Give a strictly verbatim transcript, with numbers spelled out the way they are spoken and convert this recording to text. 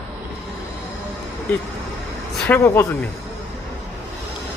이 최고 고수님.